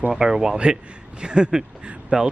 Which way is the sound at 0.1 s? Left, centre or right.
Centre.